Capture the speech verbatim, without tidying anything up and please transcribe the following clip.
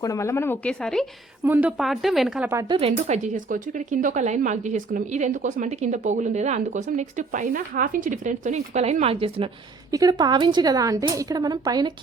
వల్ల మనం ఒకేసారి ముందు పార్ట్, వెనకాల పార్ట్ రెండు కట్ చేసేసుకోవచ్చు. ఇక్కడ కింద ఒక లైన్ మార్క్ చేసేసుకున్నాం. ఇది ఎందుకోసం అంటే కింద పోగులు ఉంది కదా, అందుకోసం. నెక్స్ట్ పైన హాఫ్ ఇంచ్ డిఫరెన్స్తో ఇంకొక లైన్ మార్క్ చేస్తున్నాం. ఇక్కడ పావించు కదా అంటే ఇక్కడ మనం పైన.